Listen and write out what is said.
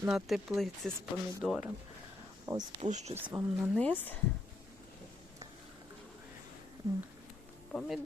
На теплиці з помідором. Ось спущусь вам на низ. Помідори.